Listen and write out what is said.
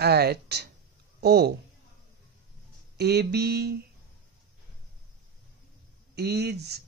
At O, AB is